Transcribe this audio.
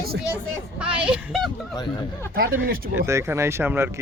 Yes, hi. 30 minutes to go. তো এখানে এসে আমরা আর কি।